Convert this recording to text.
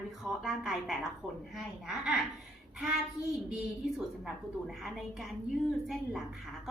วิเคราะห์ร่างกายแต่ละคนให้นะอ่ะท่าที่ดีที่สุดสำหรับครูตู่นะคะ ในการยืดเส้นหลังขาก็